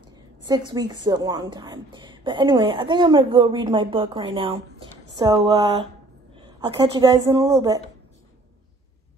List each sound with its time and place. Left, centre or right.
0.0 s a woman's voice: centre